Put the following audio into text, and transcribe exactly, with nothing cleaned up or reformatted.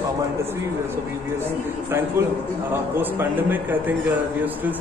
Pharma industry. So we, we are thankful. Uh, post pandemic, I think uh, we are still.